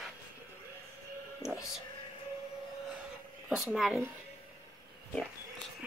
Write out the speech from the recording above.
Nice. Got some Madden. Yeah.